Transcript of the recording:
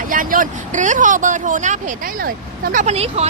ยานยนต์ หรือโทรเบอร์โทรหน้าเพจได้เลยสำหรับวันนี้ขอ